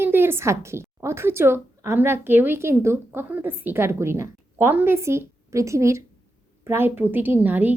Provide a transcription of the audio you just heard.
কিন্তু এর সাক্ষী। অথচ আমরা কেউই কিন্তু কখনো তা স্বীকার করি না। কম বেশি পৃথিবীর প্রায় প্রতিটি নারী।